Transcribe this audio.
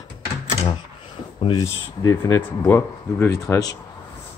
Alors, on a des fenêtres bois, double vitrage.